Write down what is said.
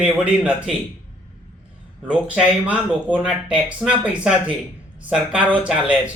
રેવડી નથી. લોકશાહીમાં લોકોના ટેક્સના પૈસાથી સરકારો ચાલે છે.